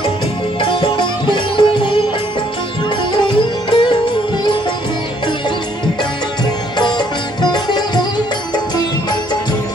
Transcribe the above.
(no speech)